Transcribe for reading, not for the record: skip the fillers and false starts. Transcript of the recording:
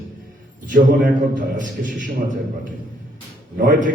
যোহন 1 অধ্যায়, আজকে সুসমাচার পাঠে 9 থেকে।